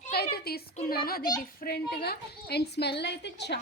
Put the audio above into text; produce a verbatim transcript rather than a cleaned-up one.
అయితే తీసుకున్నాను, అది డిఫరెంట్గా అండ్ స్మెల్ అయితే చాలా.